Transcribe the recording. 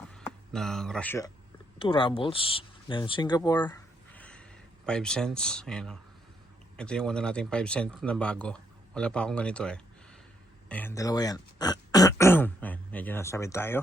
Ng Russia. 2 rubles. Then Singapore, 5 cents. Ayan o. Ito yung una nating 5 cent na bago. Wala pa akong ganito eh. Ayan, dalawa yan. Ayan, medyo nasabit tayo.